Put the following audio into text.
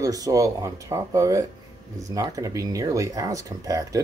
Soil on top of it is not going to be nearly as compacted.